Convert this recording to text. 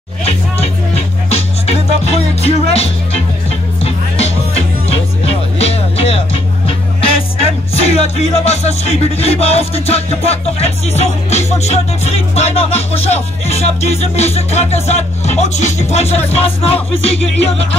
Splitter Projektil Rap. Yeah. SMC hat wieder was verschrieben, lieber auf den Takt gepackt, doch MC suchen Beef und stören den Frieden meiner Nachbarschaft. Ich hab diese miese Kacke satt und schieß die Punchlines massenhaft, besiege ihre.